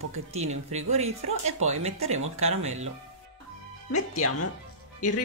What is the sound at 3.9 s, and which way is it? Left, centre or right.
Speech, left.